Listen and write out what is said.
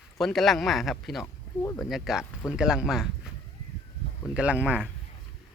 ฝนกำลังมาครับพี่น้องโอ้ยบรรยากาศฝนกำลังมา ฝนกำลังมา